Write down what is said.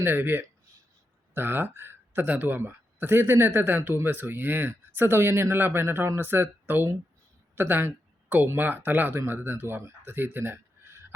နဲ့ဖြစ်ဒါသက်တမ်းတိုးရမှာ။သူဌေးအသစ်နဲ့သက်တမ်းတိုးမယ်ဆိုရင်13ရက်နေ့2လပိုင်း2023သက်တမ်းကုန်မှတလအတွင်းမှာသက်တမ်းတိုးရမယ်သူဌေးအသစ်နဲ့။